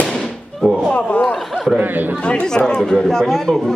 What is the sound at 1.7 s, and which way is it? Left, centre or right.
Speech, right.